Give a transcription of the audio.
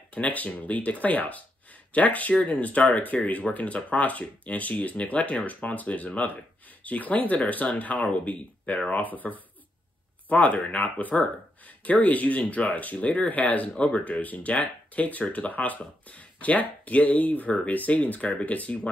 Connection will lead to Clayhouse. Jack Sheridan's daughter Carrie is working as a prostitute, and she is neglecting her responsibilities as a mother. She claims that her son Tyler will be better off with her father and not with her. Carrie is using drugs. She later has an overdose, and Jack takes her to the hospital. Jack gave her his savings card because he